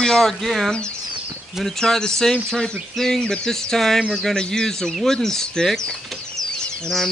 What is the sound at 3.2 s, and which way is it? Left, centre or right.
Speech, left.